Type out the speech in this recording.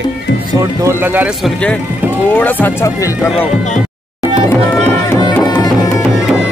सो ढोल नगाड़े सुन के थोड़ा सा अच्छा फील कर रहा हूँ।